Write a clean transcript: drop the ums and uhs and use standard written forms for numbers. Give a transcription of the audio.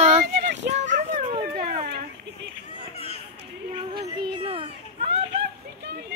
Anne bak yavru var orada. Yavru değil o.